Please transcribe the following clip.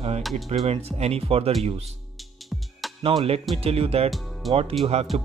it prevents any further use. Now let me tell you that what you have to